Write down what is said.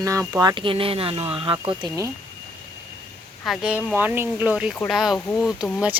ಪಾಟ್ಗೆ ನಾನು ಹಾಕೋತೀನಿ. ಹಾಗೆ ಮಾರ್ನಿಂಗ್ ಗ್ಲೋರಿ ಕೂಡ ಹೂವು ತುಂಬ.